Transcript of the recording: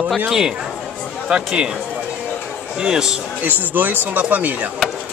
Tá aqui. Tá aqui. Isso. Esses dois são da família.